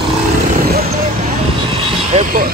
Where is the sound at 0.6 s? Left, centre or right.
Right.